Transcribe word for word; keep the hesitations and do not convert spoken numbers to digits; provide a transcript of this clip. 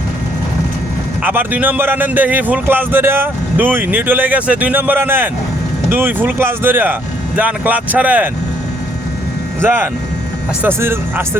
আবার দুই নম্বর আনেন দেখি, ফুল ক্লাচ ধরিয়া। দুই, নিউট্রাল হয়ে গেছে। দুই নম্বর আনেন, দুই, ফুল ক্লাচ ধরিয়া যান, ক্লাচ ছাড়েন, যান আস্তে আস্তে আস্তে।